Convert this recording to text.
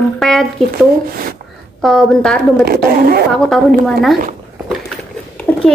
Dompet gitu. Bentar, dompetku tadi lupa aku taruh di mana. Oke.